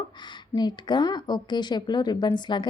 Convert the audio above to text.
నీట్గా ఒకే షేప్లో రిబ్బన్స్ లాగా.